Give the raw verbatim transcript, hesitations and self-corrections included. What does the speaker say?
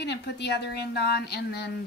And put the other end on, and then